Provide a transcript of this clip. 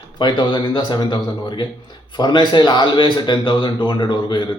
5,000ಇಂದ 7,000ವರೆಗೆ. Furnace oil always 10,200ವರೆಗೂ ಇರುತ್ತೆ.